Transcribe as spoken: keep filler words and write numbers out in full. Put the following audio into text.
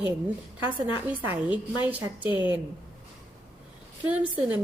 เห็นทัศนวิสัยไม่ชัดเจน คลื่นสึนา